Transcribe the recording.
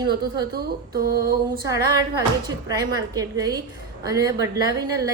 નહોતું થતું, તો હું 8:30 વાગે છેક પ્રાઇમ માર્કેટ ગઈ અને બદલાવીને.